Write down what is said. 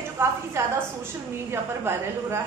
जो काफी ज्यादा सोशल मीडिया पर वायरल हो रहा।